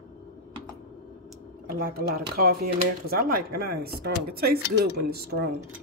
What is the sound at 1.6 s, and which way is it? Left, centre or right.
Speech, right.